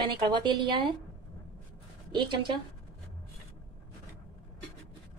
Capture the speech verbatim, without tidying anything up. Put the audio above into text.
मैंने कड़वा तेल लिया है एक चमचा।